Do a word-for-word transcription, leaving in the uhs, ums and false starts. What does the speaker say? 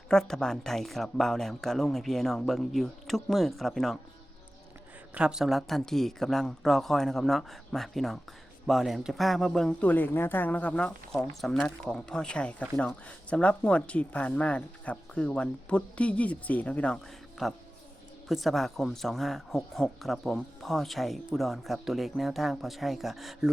รัฐบาลไทยครับบ่าวแหลมกะลงให้พี่น้องเบิ่งอยู่ทุกมื้อครับพี่น้อง ครับสำหรับท่านที่กำลังรอคอยนะครับเนาะมาพี่น้องบ่าวแหลมจะพามาเบิ่งตัวเลขแนวทางนะครับเนาะของสำนักของพ่อชัยครับพี่น้องสำหรับงวดที่ผ่านมาครับคือวันพุธที่ ยี่สิบสี่นะพี่น้องครับ พฤษภาคม สองห้าหกหก ครับผมพ่อชัยอุดรครับตัวเลขแนวทางพ่อชัยก็